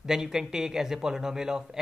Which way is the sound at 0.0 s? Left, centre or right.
Centre.